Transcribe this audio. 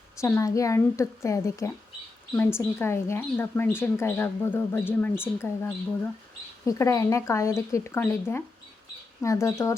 ಚೆನ್ನಾಗಿ ಅಂಟುತ್ತೆ ಅದಕ್ಕೆ ಮೆಣಸಿನ್ಕಾಯಿಗೆ, ದಪ್ಪ ಮೆಣಸಿನ್ಕಾಯಿಗಾಗ್ಬೋದು, ಬಜ್ಜಿ ಮೆಣಸಿನ್ಕಾಯಿಗಾಗ್ಬೋದು. ಈ ಕಡೆ ಎಣ್ಣೆ ಕಾಯೋದಕ್ಕೆ ಇಟ್ಕೊಂಡಿದ್ದೆ, ಅದು.